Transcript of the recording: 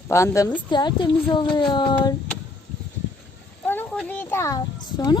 Pandamız tertemiz oluyor. Onu kuruydu al. Sonra.